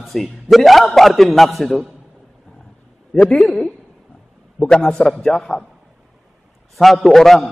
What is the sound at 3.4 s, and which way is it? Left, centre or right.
A man's voice, centre.